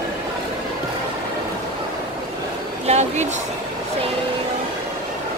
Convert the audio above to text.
Luggage sale.